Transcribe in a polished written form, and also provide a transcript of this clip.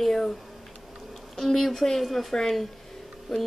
Video. I'm gonna be playing with my friend.